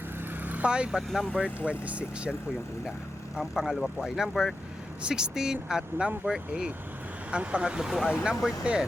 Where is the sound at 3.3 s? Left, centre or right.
Centre.